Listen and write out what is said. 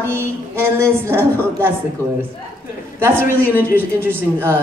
Endless love. That's the chorus. That's a really interesting.